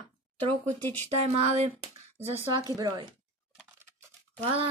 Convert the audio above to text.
Trokutić taj mali za svaki broj. Hvala.